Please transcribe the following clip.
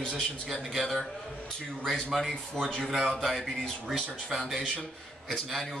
Musicians getting together to raise money for Juvenile Diabetes Research Foundation. It's an annual